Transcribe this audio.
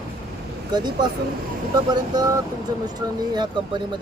कधीपासून कुठंपर्यंत तुमच्या मिस्टरांनी ह्या कंपनीमध्ये?